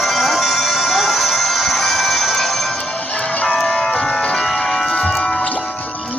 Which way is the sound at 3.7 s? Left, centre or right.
Centre.